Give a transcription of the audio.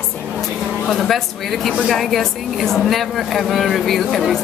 Well, the best way to keep a guy guessing is never ever reveal everything.